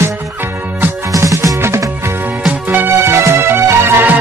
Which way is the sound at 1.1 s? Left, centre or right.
Right.